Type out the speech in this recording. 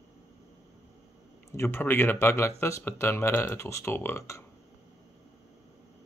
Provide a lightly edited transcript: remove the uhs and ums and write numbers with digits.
You'll probably get a bug like this, but don't matter, it will still work.